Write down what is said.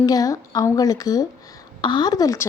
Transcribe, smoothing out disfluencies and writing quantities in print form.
நீங்கள் அவங்களுக்கு ஆறுதல்.